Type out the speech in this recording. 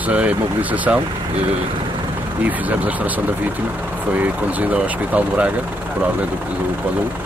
A imobilização e fizemos a extração da vítima, foi conduzida ao Hospital de Braga, por ordem do CODUL.